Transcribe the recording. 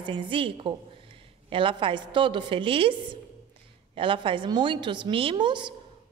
Enzico? Ela faz todo feliz? Ela faz muitos mimos?